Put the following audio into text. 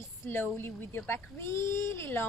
Slowly with your back really long.